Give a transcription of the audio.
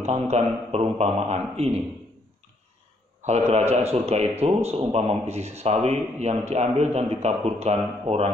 Membentangkan perumpamaan ini. Hal kerajaan surga itu seumpama biji sesawi yang diambil dan ditaburkan orang.